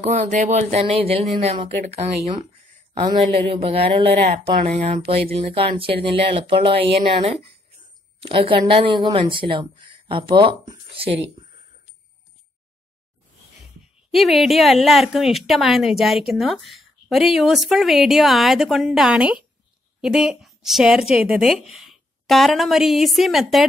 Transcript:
അതേപോലെ തന്നെ ഇതിൽ നിന്ന് നമുക്ക് എടുക്കാൻ കഴിയും. അത് നല്ലൊരു ഉപകാരമുള്ള ഒരു ആപ്പാണ്. ഞാനിപ്പോൾ ഇതിൽ നിന്ന് കാണിച്ചു തരുന്നില്ല, എളുപ്പമുള്ള വഴി തന്നെയാണ്. അത് കണ്ടാൽ നിങ്ങൾക്ക് മനസ്സിലാവും. അപ്പോൾ ശരി. ഈ വീഡിയോ എല്ലാവർക്കും ഇഷ്ടമായെന്ന് വിചാരിക്കുന്നു. ഒരു യൂസ്ഫുൾ വീഡിയോ ആയതുകൊണ്ടാണ് ഇത് ഷെയർ ചെയ്തത്. കാരണം ഒരു ഈസി മെത്തേഡ്.